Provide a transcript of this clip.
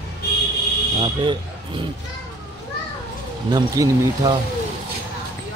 यहाँ पे नमकीन, मीठा।